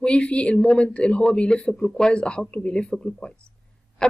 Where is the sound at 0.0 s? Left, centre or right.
Centre.